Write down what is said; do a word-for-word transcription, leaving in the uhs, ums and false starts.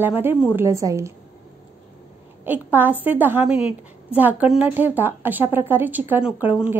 मुरलं जाईल. एक पाच ते दहा मिनिट झाकण न ठेवता अशा प्रकारे चिकन उकळवून घ्यायचं.